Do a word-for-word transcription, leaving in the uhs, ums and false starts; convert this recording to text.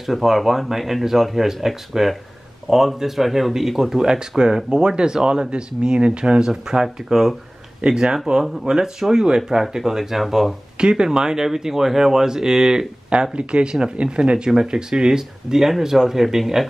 To the power of one, my end result here is x squared. All of this right here will be equal to x squared. But what does all of this mean in terms of practical example? Well, let's show you a practical example. Keep in mind everything over here was a application of infinite geometric series. The end result here being x.